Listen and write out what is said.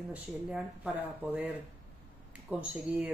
Shelleyan para poder conseguir.